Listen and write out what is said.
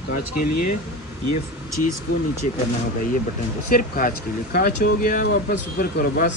कांच के लिए ये चीज़ को नीचे करना होगा, ये बटन को सिर्फ कांच के लिए। कांच हो गया, वापस ऊपर करो बस।